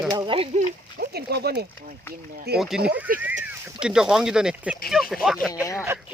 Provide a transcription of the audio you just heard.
เดียวกัน มึงกินกบบ่นี่ โอ้ยกินเนี่ย โอ้กิน กินเจ้าของอยู่ตัวนี้ กินแล้ว